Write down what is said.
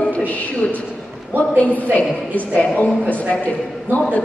To shoot what they think is their own perspective, not the